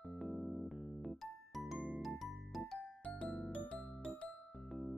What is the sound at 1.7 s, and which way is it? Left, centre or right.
Music, right.